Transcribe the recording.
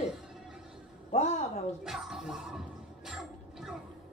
Wow, that was.